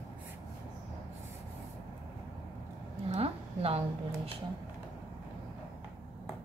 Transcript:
यहाँ long duration.